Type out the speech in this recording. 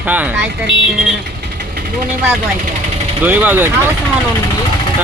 काहीतरी दोन्ही बाजू आहेत त्या. दोन्ही बाजू आहेत का? हाऊस म्हणून मी.